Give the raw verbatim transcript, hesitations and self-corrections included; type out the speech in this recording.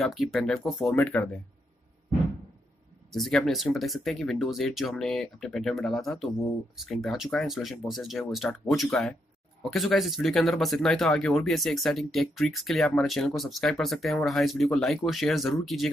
आपकी pen drive को format कर दें। जैसे कि आपने स्क्रीन पर देख सकते हैं कि विंडोज़ एट जो हमने अपने पेन ड्राइव में डाला था तो वो स्क्रीन पे आ चुका है। इंस्टॉलेशन प्रोसेस जो है वो स्टार्ट हो चुका है। Okay so guys, इस वीडियो के अंदर बस इतना ही था। आगे और भी ऐसे exciting take tricks के लिए आप हमारे चैनल को सब्सक्राइब कर सकते हैं और हाँ, इस वीडियो को लाइक और शेयर जरूर कीजिएगा।